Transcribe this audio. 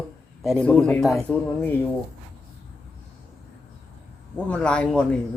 แต่นี่บ่มีคนตาย ศูนย์มันมีอยู่ ว่ามันหลายงวดนี่